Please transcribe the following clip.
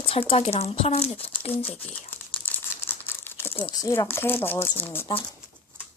살짝이랑 파란색 섞인 색이에요. 이것도 역시 이렇게 넣어줍니다.